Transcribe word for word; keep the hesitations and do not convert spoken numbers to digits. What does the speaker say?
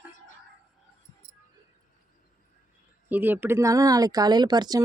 இது எப்படி இருந்தாலும் நாளைக்கு காலையில் பறிச்சோம்.